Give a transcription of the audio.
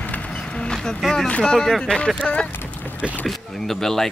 Ring the bell icon.